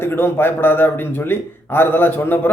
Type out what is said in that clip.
பயப்படாத அப்படின்னு சொல்லி ஆறுதலாக சொன்ன பிறகு.